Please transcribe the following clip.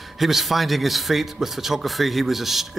He was finding his feet with photography. He was